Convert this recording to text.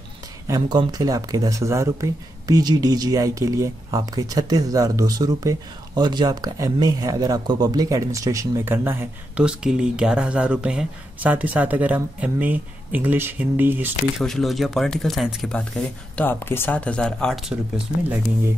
MCom के लिए आपके 10,000 रुपये, PGDGI के लिए आपके 36,200 रुपये और जो आपका MA है अगर आपको पब्लिक एडमिनिस्ट्रेशन में करना है तो उसके लिए 11,000 रुपये हैं। साथ ही साथ अगर हम MA English, Hindi, history, sociology या पॉलिटिकल साइंस की बात करें तो आपके 7,800 रुपये उसमें लगेंगे।